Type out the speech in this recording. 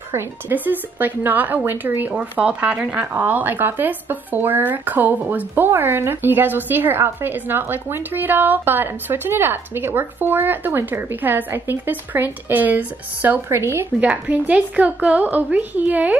print. This is like not a wintry or fall pattern at all. I got this before Cove was born. You guys will see her outfit is not like wintry at all, but I'm switching it up to make it work for the winter because I think this print is so pretty. We got Princess Coco over here.